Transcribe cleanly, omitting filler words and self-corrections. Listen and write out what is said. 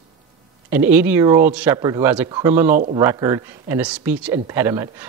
An 80-year-old shepherd who has a criminal record and a speech impediment.